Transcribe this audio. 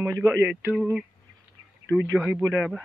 Juga iaitu 7 hari bulan apa?